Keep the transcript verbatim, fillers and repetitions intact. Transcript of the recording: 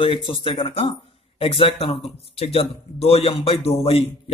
X వస్తే కనుక exact అని అర్థం. చెక్ చేద్దాం. దో ఎం బై దో why.